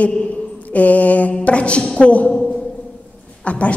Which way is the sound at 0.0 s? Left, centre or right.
Left.